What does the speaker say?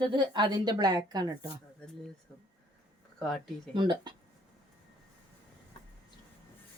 ഇത് അതിന്റെ ബ്ലാക്ക് ആണ് കേട്ടോ. അതല്ലേ രസം. കാട്ടിയില്ലേ? ഉണ്ട്.